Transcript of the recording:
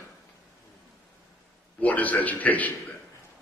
What is education then?